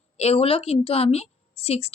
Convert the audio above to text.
এগুলো কিন্তু আমি 60।